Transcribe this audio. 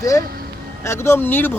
একদম নির্ভয়।